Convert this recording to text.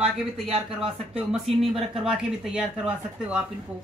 के भी तैयार करवा सकते हो, मशीनी वर्क करवा के भी तैयार करवा सकते हो आप इनको।